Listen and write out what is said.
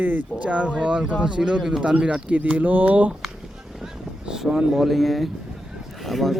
চার হওয়ার কথা ছিল, কিন্তু তানভীর আটকে দিল। সোহান বোলিংয়ে আবার।